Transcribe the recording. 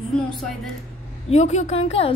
Uzun olsaydı. Yok yok kanka.